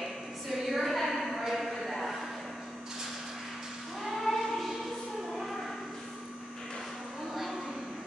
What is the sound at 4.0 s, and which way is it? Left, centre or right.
Choir, centre.